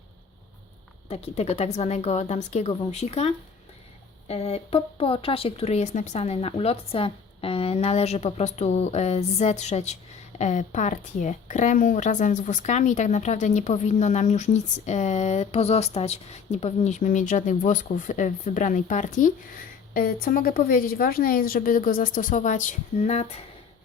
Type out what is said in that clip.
Tego tak zwanego damskiego wąsika. Po czasie, który jest napisany na ulotce, należy po prostu zetrzeć partię kremu razem z woskami. Tak naprawdę nie powinno nam już nic pozostać, nie powinniśmy mieć żadnych wosków w wybranej partii. Co mogę powiedzieć? Ważne jest, żeby go zastosować nad